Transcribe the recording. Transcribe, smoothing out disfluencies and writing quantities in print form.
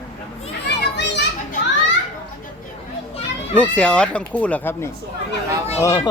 ลูกเสียออสทั้งคู่เหรอครับนี่ เออ